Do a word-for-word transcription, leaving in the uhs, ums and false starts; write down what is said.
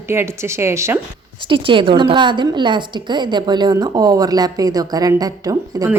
അടിച്ച ശേഷം സ്റ്റിച്ച് ചെയ്ത് കൊടുക്കാം. നമ്മൾ ആദ്യം ഇലാസ്റ്റിക് ഇതേപോലെ ഒന്ന് ഓവർലാപ്പ് ചെയ്ത് വെക്കാം, രണ്ടറ്റവും. ഇതേപോലെ.